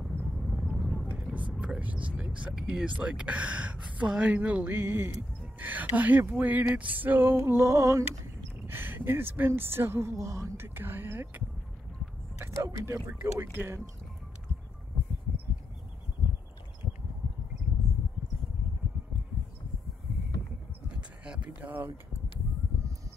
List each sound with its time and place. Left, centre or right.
0.4 s vehicle: centre
1.1 s vehicle: centre
1.5 s vehicle: centre
1.8 s a sound: centre
2.5 s speech: centre
4.4 s a sound: right
8.6 s a woman's voice: right
10.6 s a woman's voice: right
12.4 s a woman's voice: right
21.2 s a sound: centre